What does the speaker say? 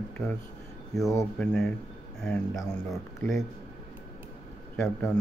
Chapters. You open it and download. Click chapter.